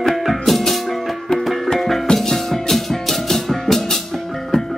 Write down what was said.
(no speech)